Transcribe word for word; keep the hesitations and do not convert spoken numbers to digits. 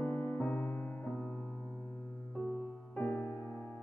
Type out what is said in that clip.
(no speech)